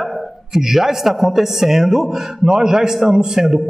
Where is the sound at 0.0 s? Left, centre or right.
Centre.